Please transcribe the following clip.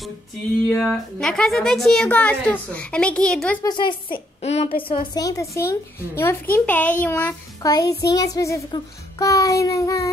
Tia. Na casa da tia eu gosto. É meio que duas pessoas, uma pessoa senta assim, e uma fica em pé, e uma corre assim, as pessoas ficam corre,